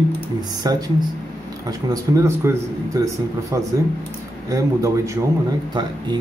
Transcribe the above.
Em Settings, acho que uma das primeiras coisas interessantes para fazer é mudar o idioma, né, que está em